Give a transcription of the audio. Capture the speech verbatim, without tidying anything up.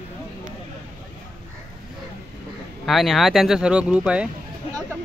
हा आणि हा त्यांचा सर्व ग्रुप आहे.